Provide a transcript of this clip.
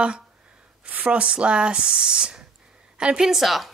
Froslass, and a Pinsir.